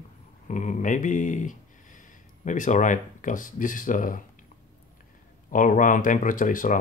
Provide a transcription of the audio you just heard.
Maybe it's alright, because this is the all-round temperature is around